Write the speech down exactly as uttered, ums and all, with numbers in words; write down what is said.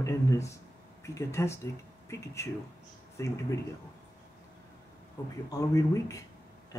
End this Pikatastic Pikachu themed video. Hope you all a great week.